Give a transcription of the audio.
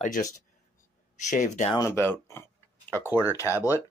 I just shaved down about a quarter tablet.